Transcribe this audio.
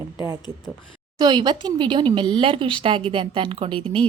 ಗಂಟೆ ಆಗಿತ್ತು. ಸೊ ಇವತ್ತಿನ ವಿಡಿಯೋ ನಿಮ್ಮೆಲ್ಲರಿಗೂ ಇಷ್ಟ ಆಗಿದೆ ಅಂತ ಅಂದ್ಕೊಂಡಿದ್ದೀನಿ.